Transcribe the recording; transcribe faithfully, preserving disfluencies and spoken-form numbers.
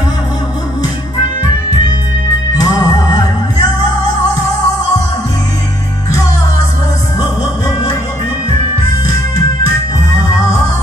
안녕히 가소서.